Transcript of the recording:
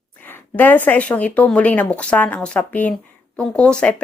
Dahil sa isyong ito, muling nabuksan ang usapin tungkol sa